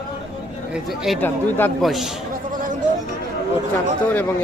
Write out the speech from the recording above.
এই যে এইটা দুই দাঁত বয়স, 75 এবং।